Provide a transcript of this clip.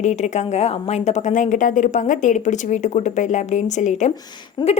தேடிட்டு இருக்காங்க. அம்மா இந்த பக்கம் தான் எங்கிட்டாவது இருப்பாங்க, தேடி பிடிச்சி வீட்டுக்கு கூட்டு போயிடல அப்படின்னு சொல்லிட்டு இங்கிட்டு.